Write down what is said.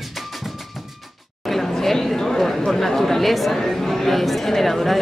Que la mujer, por naturaleza, es generadora de